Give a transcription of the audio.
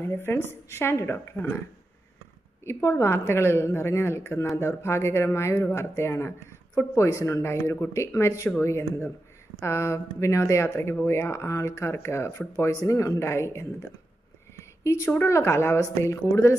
Friends, Shandy ഡോക്ടറാണ്. ഇപ്പോൾ വാർത്തകളിൽ നിറഞ്ഞു നിൽക്കുന്ന ദൗർഭാഗ്യകരമായ ഒരു വാർത്തയാണ് ഫുഡ് പോയ്സൺ ഉണ്ടായി ഒരു കുട്ടി മരിച്ചുപോയി എന്നതും വിനോദയാത്രയ്ക്ക് പോയ ആൾക്കാർക്ക് ഫുഡ് പോയ്സണിങ് ഉണ്ടായി എന്നതും. ഈ ചൂടുള്ള കാലാവസ്ഥയിൽ കൂടുതൽ